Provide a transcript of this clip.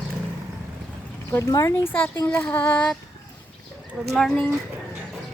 Good morning sa ating lahat. Good morning.